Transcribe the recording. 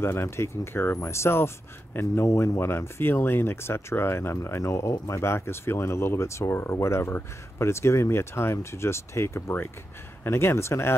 That I'm taking care of myself and knowing what I'm feeling, etc. And I know, oh, my back is feeling a little bit sore or whatever, but it's giving me a time to just take a break. And again, it's going to add